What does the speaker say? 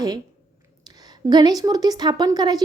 आहे. गणेश मूर्ती स्थापन करायची.